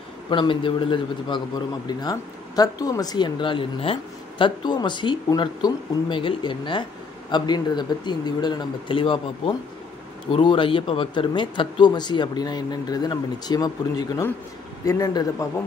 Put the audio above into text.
இப்போ நம்ம இந்த வீடியோவில் இதை பற்றி பார்க்க போகிறோம் அப்படின்னா, தத்துவமசி என்றால் என்ன, தத்துவமசி உணர்த்தும் உண்மைகள் என்ன அப்படின்றத பற்றி இந்த வீடியோவில் நம்ம தெளிவாக பார்ப்போம். ஒரு ஒரு ஐயப்ப பக்தருமே தத்துவமசி அப்படின்னா என்னன்றது நம்ம நிச்சயமாக புரிஞ்சுக்கணும். என்னன்றதை பார்ப்போம்.